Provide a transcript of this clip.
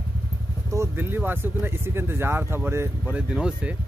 तो दिल्ली वासियों को ना इसी का इंतज़ार था बड़े बड़े दिनों से।